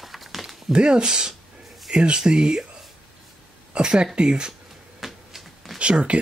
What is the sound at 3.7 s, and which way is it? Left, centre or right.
Speech, right.